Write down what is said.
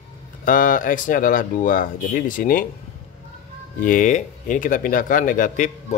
X-nya adalah 2. Jadi di sini Y ini kita pindahkan negatif.